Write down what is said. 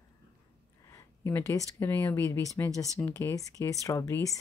ये मैं टेस्ट कर रही हूँ बीच बीच में, just in case के स्ट्रॉबेरीज।